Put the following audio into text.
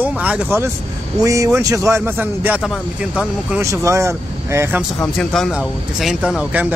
عادي خالص، وونش صغير مثلا ده طبعا 200 طن، ممكن ونش صغير 55 طن أو 90 طن أو الكلام ده.